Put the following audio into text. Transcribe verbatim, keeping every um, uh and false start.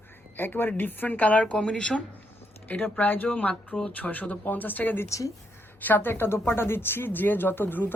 একেবারে different colour combination. এটা প্রাইসও মাত্র ছয়শত পঞ্চাশ টাকা দিচ্ছি, সাথে একটা দোপাট্টা দিচ্ছি। যে যত দ্রুত।